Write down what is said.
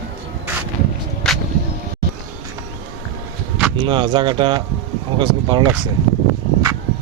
না, জায়গাটা আমার কাছে খুব ভালো লাগছে।